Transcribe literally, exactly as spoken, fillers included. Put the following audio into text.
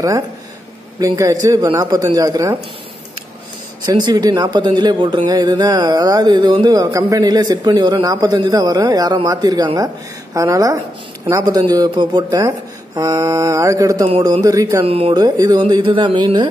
Blink ஆயிடுச்சு. இப்போ நாற்பத்தஞ்சு ஆக்குறேன். சென்சிட்டிவிட்டி நாற்பத்தஞ்சுலேயே போட்டுருங்க. இதுதான், அதாவது இது வந்து கம்பெனிலே செட் பண்ணி வரும், நாற்பத்தஞ்சு தான் வரும். யாரோ மாற்றிருக்காங்க, அதனால் நாற்பத்தஞ்சு இப்போ போட்டேன். அதுக்கடுத்த மோடு வந்து ரீகான் மோடு. இது வந்து இதுதான் மெயின்.